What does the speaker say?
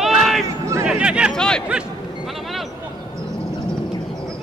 Time! Yeah, time!